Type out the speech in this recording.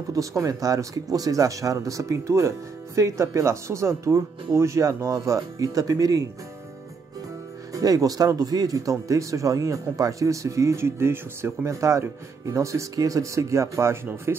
Dos comentários o que vocês acharam dessa pintura feita pela Suzantur, hoje a nova Itapemirim. E aí, gostaram do vídeo? Então deixe seu joinha, compartilhe esse vídeo e deixe o seu comentário. E não se esqueça de seguir a página no Facebook.